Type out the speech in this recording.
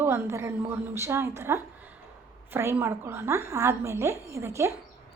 ಒಂದು 2-3 ನಿಮಿಷ ಈ ಥರ ಫ್ರೈ ಮಾಡ್ಕೊಳ್ಳೋಣ. ಆದಮೇಲೆ ಇದಕ್ಕೆ.